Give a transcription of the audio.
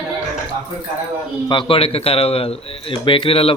పకోడీ ఖరాబ్ కాదు, బేకరీలలో.